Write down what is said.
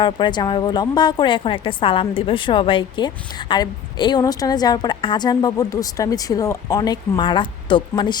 পরে জামাইবাবু লম্বা করে এখন একটা সালাম দিবে সবাইকে। আর এই অনুষ্ঠানে যাওয়ার পরে আজান বাবুর দুষ্টামি ছিল অনেক মারাত্মক, মানে।